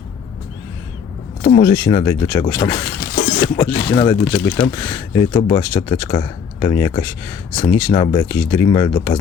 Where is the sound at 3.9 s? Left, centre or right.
Left.